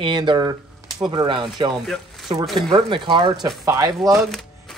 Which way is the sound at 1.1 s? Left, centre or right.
Centre.